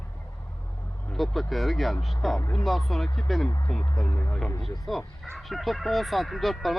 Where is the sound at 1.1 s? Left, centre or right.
Centre.